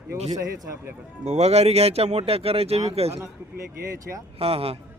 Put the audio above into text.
व्यवसाय हेच आहे आपल्याकडे. वगारी घ्यायच्या, मोठ्या करायच्या, विकायच्या. तुकले घ्यायच्या. हां हां.